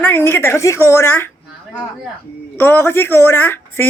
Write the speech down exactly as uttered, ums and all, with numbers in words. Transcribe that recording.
นั่งอย่างนี้แต่เขาชี้โกนะ โกเขาชี้โกนะสี